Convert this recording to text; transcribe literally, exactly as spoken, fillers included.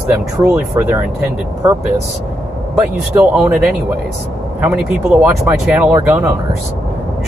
them truly for their intended purpose, but you still own it anyways. How many people that watch my channel are gun owners?